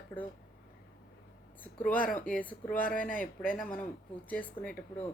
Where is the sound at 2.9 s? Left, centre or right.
Left.